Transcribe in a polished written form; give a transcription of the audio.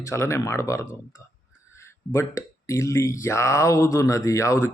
ಚಲನೆ ಮಾಡಬಾರ್ದು ಅಂತ. ಬಟ್ ಇಲ್ಲಿ ಯಾವುದು ನದಿ ಯಾವುದು.